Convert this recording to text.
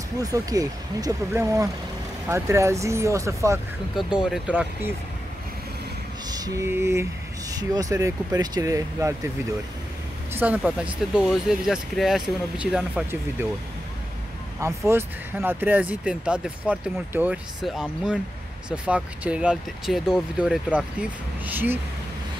Spus ok, nicio problemă, a treia zi o să fac încă două retroactiv și o să recuperez celelalte videouri. Ce s-a întâmplat? În aceste două zile deja se crease un obicei de a nu face videouri. Am fost în a treia zi tentat de foarte multe ori să amân să fac cele două videouri retroactiv și